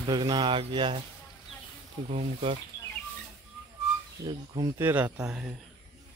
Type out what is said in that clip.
भगना आ गया है घूमकर, ये घूमते रहता है।